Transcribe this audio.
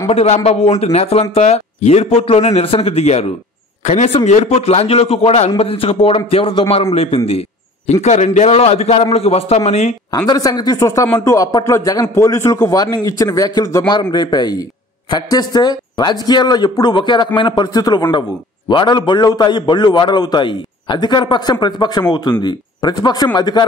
అంబటి రాంబాబు వంటి నేతలంతా ఎయిర్పోర్ట్లోనే నిరసనకు దిగారు. కనీసం ఎయిర్పోర్ట్ లాంజీలోకి కూడా అనుమతించకపోవడం తీవ్ర దుమారం లేపింది. ఇంకా 2 ఏళ్లలో అధికారంలోకి వస్తామని, అందరి సంగతి చూస్తామంటూ అప్పట్లో జగన్ పోలీసులకు వార్నింగ్ ఇచ్చిన వ్యాఖ్యలు దుమారం రేపాయి. కట్ చేస్తే రాజకీయాల్లో ఎప్పుడూ ఒకే రకమైన పరిస్థితులు ఉండవు. వాడలు బళ్ళవుతాయి, బళ్ళు వాడలవుతాయి. అధికార పక్షం ప్రతిపక్షం అవుతుంది, ప్రతిపక్షం అధికార.